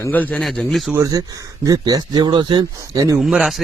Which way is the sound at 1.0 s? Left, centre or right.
Right.